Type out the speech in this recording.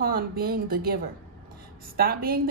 On being the giver. Stop being the